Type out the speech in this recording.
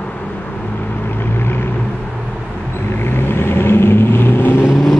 (no speech)